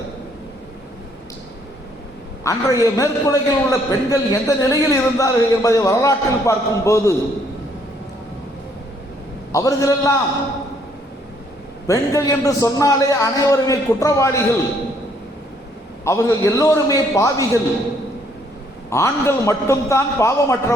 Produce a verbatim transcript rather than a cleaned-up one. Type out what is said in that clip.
அன்றைய மேற்குலகில் உள்ள பெண்கள் எந்த நிலையில் இருந்தார்கள் என்பதை வரலாற்றில் பார்க்கும்போது, அவர்களெல்லாம் பெண்கள் என்று சொன்னாலே அனைவருமே குற்றவாளிகள், அவர்கள் எல்லோருமே பாவிகள், ஆண்கள் மட்டும்தான் பாவமற்ற.